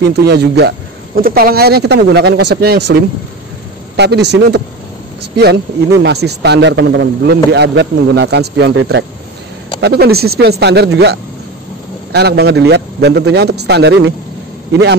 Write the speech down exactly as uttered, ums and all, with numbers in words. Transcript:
Pintunya juga. Untuk talang airnya kita menggunakan konsepnya yang slim. Tapi di sini untuk spion ini masih standar teman-teman, belum di-upgrade menggunakan spion retract. Tapi kondisi spion standar juga enak banget dilihat, dan tentunya untuk standar ini ini aman.